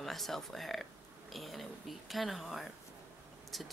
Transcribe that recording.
Myself with her, and it would be kind of hard to do.